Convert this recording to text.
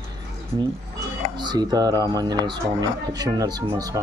Sitaramanjaneya Swamy, Lakshmi Narasimhaswamy.